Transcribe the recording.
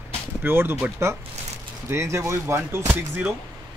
Pure दुपट्टा, range है वही 1260।